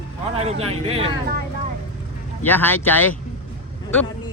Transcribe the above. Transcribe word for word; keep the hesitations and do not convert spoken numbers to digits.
ขอถ่ายรูปใหญ่ดิ อย่าหายใจ อึ๊บ